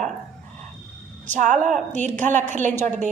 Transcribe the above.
చాలా దీర్ఘాలు అక్కర్లేని చోట.